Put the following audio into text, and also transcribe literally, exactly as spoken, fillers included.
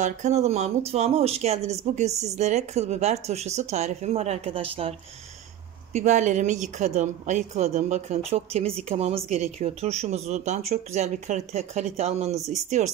Kanalıma, mutfağıma hoş geldiniz. Bugün sizlere kıl biber turşusu tarifim var arkadaşlar. Biberlerimi yıkadım, ayıkladım. Bakın çok temiz yıkamamız gerekiyor. Turşumuzdan çok güzel bir kalite, kalite almanızı istiyorsanız.